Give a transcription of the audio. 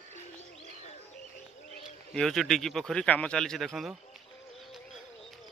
ଇଏ ହେଉଛି ଡିଗି ପୋଖରୀ, କାମ ଚାଲିଛି ଦେଖନ୍ତୁ।